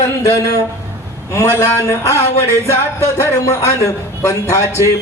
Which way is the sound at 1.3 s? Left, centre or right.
Left.